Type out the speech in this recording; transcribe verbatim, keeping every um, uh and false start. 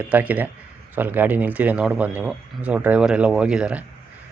ಎತ್ತಾಕಿದೆ. So ಅಲ್ಲಿ ಗಾಡಿ ನಿಂತಿದೆ, ನೋಡ್ಬೋದು ನೀವು. ಸೊ ಡ್ರೈವರ್ ಎಲ್ಲ ಹೋಗಿದ್ದಾರೆ.